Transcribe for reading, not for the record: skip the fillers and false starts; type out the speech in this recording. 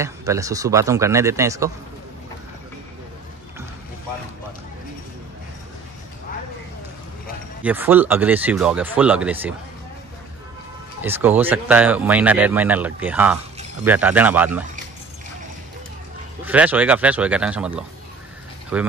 पहले सुसु बाथरूम करने देते हैं इसको। ये full aggressive dog है, फुल अग्रेसिव। इसको हो सकता है महीना डेढ़ महीना लग गए। हाँ अभी हटा देना बाद में, फ्रेश होएगा, फ्रेश होएगा, टेंशन मत लो। अभी।